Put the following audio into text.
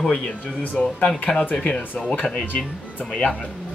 会演，就是说，当你看到这片的时候，我可能已经怎么样了。